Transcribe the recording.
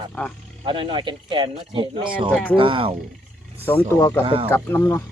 เอาหน่อยๆแคนๆเนาะเจเนาะ สองเก้า สองตัวกับไปกลับน้ำเนาะ